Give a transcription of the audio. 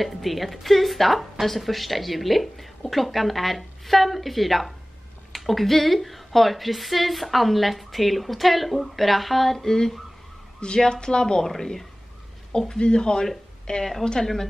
Det är tisdag, alltså 1 juli, och klockan är 5 i 4. Och vi har precis anlänt till Hotell Opera här i Göteborg. Och vi har hotellrummet.